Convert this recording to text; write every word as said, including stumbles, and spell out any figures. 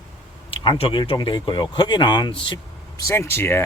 안쪽 일종 되어 있고요. 크기는 십 센티미터에.